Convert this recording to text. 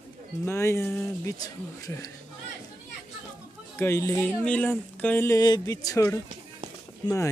माया बिछोड कहिले मिलन कहिले बिछोड।